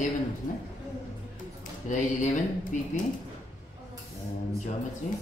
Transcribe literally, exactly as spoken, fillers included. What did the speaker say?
eleven, né? Grade eleven, P P, um, geometry.